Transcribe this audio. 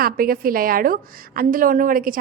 హ్యాపీగా ఫీల్ అయ్యాడు. అందులోనూ వాడికి.